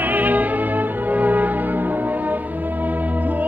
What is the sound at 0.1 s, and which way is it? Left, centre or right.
Music, right.